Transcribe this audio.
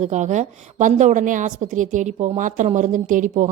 வந்த உடனே ஆஸ்பத்திரியை தேடி போக, மாத்திரை மருந்துன்னு தேடி போக.